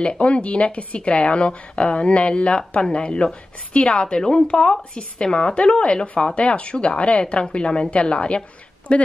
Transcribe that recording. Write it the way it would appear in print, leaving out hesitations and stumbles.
Ondine che si creano nel pannello. Stiratelo un po', sistematelo e lo fate asciugare tranquillamente all'aria.